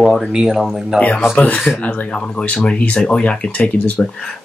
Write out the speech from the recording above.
Out and eat, and I'm like, no. Yeah, my brother, I was like, I want to go somewhere. He's like, oh yeah, I can take you this way.